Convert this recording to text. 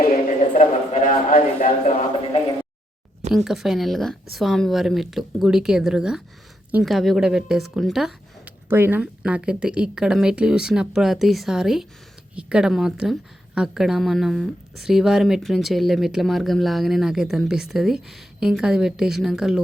ఇంకా ఫైనల్గా స్వామివారి మెట్లు గుడికి ఎదురుగా ఇంకా అవి కూడా పెట్టేసుకుంటా పోయినాం. నాకైతే ఇక్కడ మెట్లు చూసినప్పుడు ప్రతిసారి ఇక్కడ మాత్రం అక్కడ మనం శ్రీవారి మెట్ల నుంచి వెళ్ళే మెట్ల మార్గం లాగానే నాకైతే అనిపిస్తుంది. ఇంకా అది పెట్టేసినాక.